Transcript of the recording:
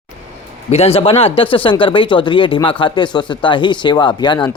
વિધાનસભાના અધ્યક્ષ શંકરભાઈ ચૌધરીએ ઢીમા ખાતે સ્વચ્છતા હી સેવા અભિયાન.